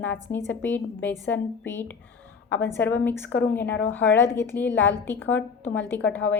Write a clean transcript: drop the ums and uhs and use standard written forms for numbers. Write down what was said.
नाचणीचं पीठ, बेसन पीठ आपण सर्व मिक्स करून घेणार आहोत. हळद घेतली, लाल तिखट, तुम्हाला तिखट हवं.